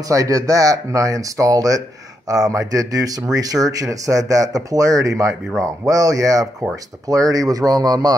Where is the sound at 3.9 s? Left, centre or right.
Right.